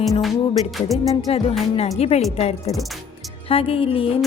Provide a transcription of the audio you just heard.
ಹೂವು ಬಿಡ್ತದೆ, ನಂತರ ಅದು ಹಣ್ಣಾಗಿ ಬೆಳೀತಾ ಇರ್ತದೆ. ಹಾಗೆ ಇಲ್ಲಿ ಏನು.